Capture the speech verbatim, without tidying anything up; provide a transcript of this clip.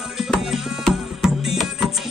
(no speech)